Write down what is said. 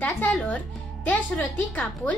Lor de a-și roti capul.